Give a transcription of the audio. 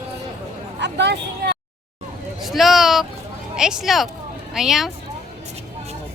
શ્લોક, એ શ્લોક, અહીંયા આવ.